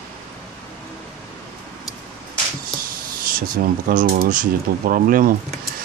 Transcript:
Сейчас я вам покажу, как решить эту проблему.